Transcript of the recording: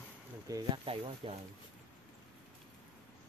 Đằng kia rác cây quá trời.